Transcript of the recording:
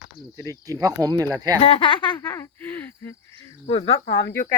จะได้กินผักหอมนี่แหละแท้ ปุ่นผักหอมอยู่ไกล